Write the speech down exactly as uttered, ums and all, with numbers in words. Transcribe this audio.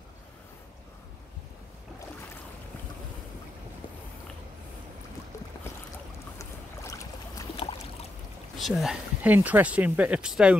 It's an interesting bit of stone.